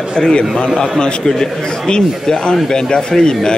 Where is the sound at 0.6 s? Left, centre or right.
Centre.